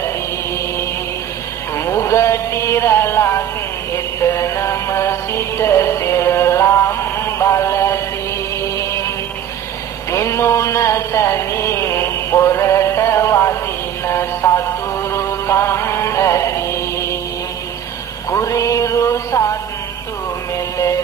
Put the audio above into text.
මුගටි රැලක් එතනම සිට සෙල්ලම් බලති. පෙනුන සැනින් පොරට වදින සතුරුකම් ඇති. කුරිරු සත්තු මෙලෙස.